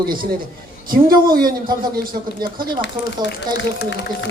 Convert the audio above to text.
계시는데 김종호 의원님 참석해 주셨거든요. 크게 박수로서 축하해 주셨으면 좋겠습니다.